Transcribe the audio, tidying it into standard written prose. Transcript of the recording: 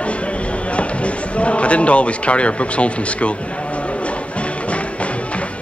I didn't always carry her books home from school.